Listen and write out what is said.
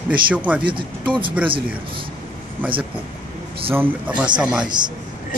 Mexeu com a vida de todos os brasileiros, mas é pouco. Precisamos avançar mais.